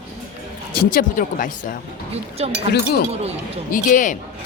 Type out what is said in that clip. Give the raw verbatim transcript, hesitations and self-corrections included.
진짜 부드럽고 맛있어요. 육 점 그리고 육 점. 이게.